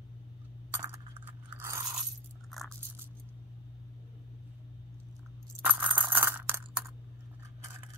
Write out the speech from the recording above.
(no speech)